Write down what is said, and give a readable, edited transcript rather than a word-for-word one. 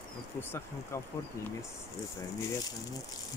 Но в кустах ему комфортнее, мест, это, ни ветра нет.